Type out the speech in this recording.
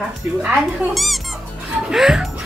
Xíu ạ. Anh.